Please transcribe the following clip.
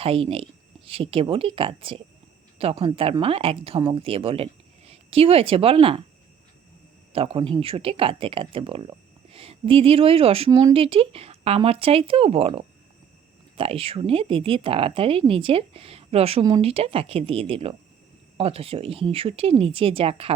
নেই, সে কেবলই কাঁদছে। তখন তার মা এক ধমক দিয়ে বললেন, কি হয়েছে বল না? তখন হিংসুটি কাঁদতে কাঁদতে বলল, দিদির ওই রসমন্ডিটি আমার চাইতেও বড়। তাই শুনে দিদি তাড়াতাড়ি নিজের রসমন্ডিটা তাকে দিয়ে দিল, অথচ হিংসুটি নিজে যা খাবে।